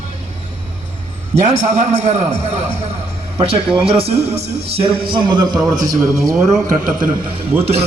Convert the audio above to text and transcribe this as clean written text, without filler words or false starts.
ഞാൻ സാധാരണക്കാരനാണ്, പക്ഷെ കോൺഗ്രസിൽ ചെറുപ്പം മുതൽ പ്രവർത്തിച്ചു വരുന്നു. ഓരോ ഘട്ടത്തിലും ബൂത്ത്.